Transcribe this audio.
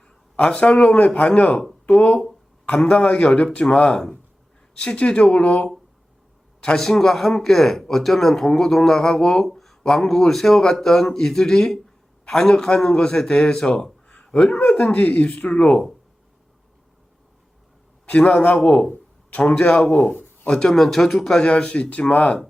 압살롬의 반역도 감당하기 어렵지만 실질적으로 자신과 함께 어쩌면 동고동락하고 왕국을 세워갔던 이들이 반역하는 것에 대해서 얼마든지 입술로 비난하고 정죄하고 어쩌면 저주까지 할 수 있지만,